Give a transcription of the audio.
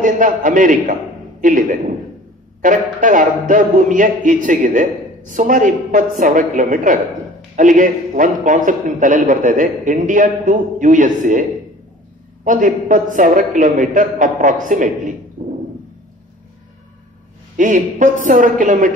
America ಇಲ್ಲಿದೆ, correct ಆಗಿ ಅರ್ಧ ಭೂಮಿಯ ಈಚೆಗಿದೆ, ಸುಮಾರು 20,000 ಕಿಲೋಮೀಟರ್ ಆಗುತ್ತೆ. ಅಲ್ಲಿಗೆ ಒಂದು ಕಾನ್ಸೆಪ್ಟ್ ನಿಮ್ ತಲೆಯಲ್ಲಿ ಬರ್ತಾ ಇದೆ, India to USA ಒಂದು 20,000 ಕಿಲೋಮೀಟರ್ ಅಪ್ರಾಕ್ಸಿಮೇಟ್ಲಿ. ಈ 20,000 ಕಿಲೋಮೀಟರ್.